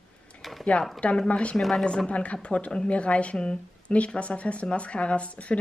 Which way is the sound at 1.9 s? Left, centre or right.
Left.